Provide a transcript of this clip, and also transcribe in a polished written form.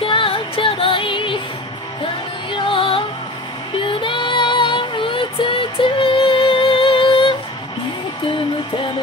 がじゃない。あのよ夢うつつ憎むため。